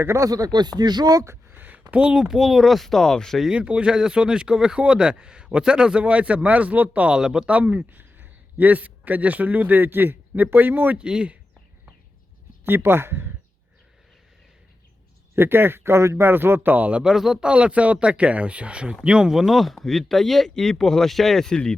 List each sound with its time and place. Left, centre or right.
0.0 s speech: right
1.5 s a sound: right
2.1 s speech: centre
3.5 s speech: right
7.1 s speech: centre
7.4 s a man's voice: right
10.9 s speech: centre
12.6 s speech: right
15.4 s speech: right
16.3 s speech: right
17.0 s speech: centre
17.4 s speech: right; by 21.8 s centre